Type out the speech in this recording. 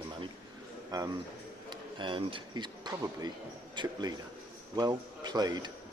The money, and he's probably chip leader. Well played,